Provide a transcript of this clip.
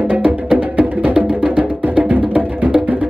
(no speech)